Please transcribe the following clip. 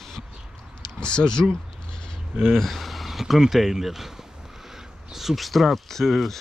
Сажу контейнер. Субстрат.